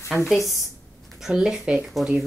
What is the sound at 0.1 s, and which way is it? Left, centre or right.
Speech, centre.